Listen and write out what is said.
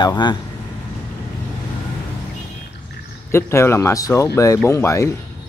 Ha. Tiếp theo là mã số B47.